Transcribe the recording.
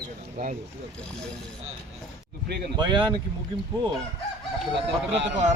భయానికి ముగింపు, భద్రతకు.